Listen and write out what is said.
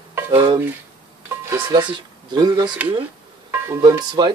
Das lasse ich drin, das Öl. Und beim zweiten